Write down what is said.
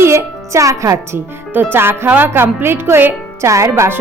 দিয়ে চা খাচ্ছি। তো চা খাওয়া কমপ্লিট করে চায়ের বাসন।